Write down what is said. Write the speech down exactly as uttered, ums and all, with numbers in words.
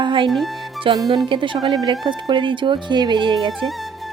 হয়নি। চন্দনকে তো সকালে ব্রেকফাস্ট করে দিয়েছি, ও খেয়ে বেরিয়ে গেছে।